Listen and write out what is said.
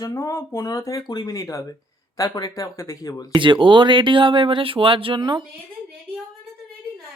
জন্য 15 থেকে 20 মিনিট হবে, তারপর একটা ওকে দেখিয়ে বলছি যে ও রেডি হবে এবারে শোয়ার জন্য। মেয়েদের রেডি হবে না তো রেডি না।